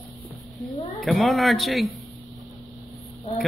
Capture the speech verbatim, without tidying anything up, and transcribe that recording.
Come on, Archie.